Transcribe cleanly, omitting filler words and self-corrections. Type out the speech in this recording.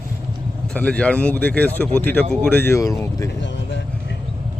তাহলে যার মুখ দেখে এসছো প্রতিটা পুকুরে যে ওর মুখ দেখে। আলাদা।